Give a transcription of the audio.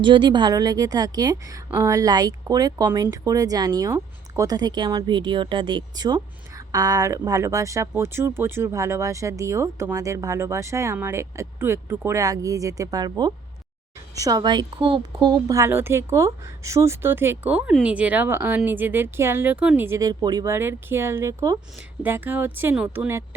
যদি ভালো লেগে থাকে লাইক করে কমেন্ট করে জানিও কোথা থেকে আমার ভিডিওটা দেখছো। আর ভালোবাসা, প্রচুর প্রচুর ভালোবাসা দিও। তোমাদের ভালোবাসায় আমার একটু একটু করে আগিয়ে যেতে পারবো। সবাই খুব খুব ভালো থেকো, সুস্থ থেকো, নিজেরা নিজেদের খেয়াল রেখো, নিজেদের পরিবারের খেয়াল রেখো। দেখা হচ্ছে নতুন একটা।